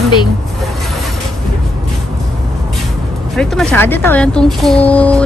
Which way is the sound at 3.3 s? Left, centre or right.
Centre.